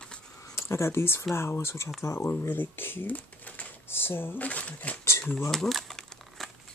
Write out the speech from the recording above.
I got these flowers, which I thought were really cute. So I got two of them.